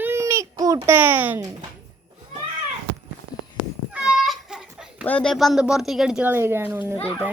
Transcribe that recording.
ഉണ്ണിക്കുട്ടൻ വെറുതെ പന്ത് പുറത്തേക്ക് അടിച്ച് കളയുകയാണ് ഉണ്ണിക്കുട്ടൻ.